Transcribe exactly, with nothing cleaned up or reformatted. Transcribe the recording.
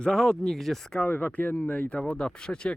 Zachodni, gdzie skały wapienne i ta woda przecieka.